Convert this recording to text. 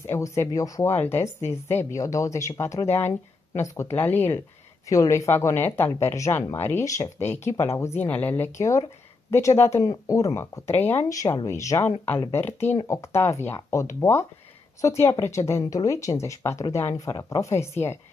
Eusebio Fualdes, zis Zebio, 24 de ani, născut la Lille. Fiul lui Fagonet, Albert Jean Marie, șef de echipă la uzinele Lecure, decedat în urmă cu 3 ani, și a lui Jean Albertine Octavia Odbois, soția precedentului, 54 de ani, fără profesie.